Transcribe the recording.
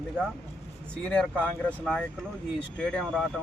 Senior Congress నాయకులు ఈ stadium రావటం.